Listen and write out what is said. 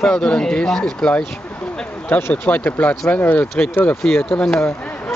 Oder das ist gleich. Das ist der zweite Platz, wenn, oder dritte oder vierte, wenn.